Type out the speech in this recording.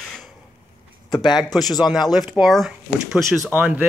The bag pushes on that lift bar, which pushes on this.